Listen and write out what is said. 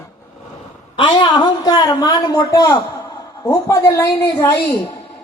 આયા અહંકાર માન મોટપ હું પદ લઈને જાય.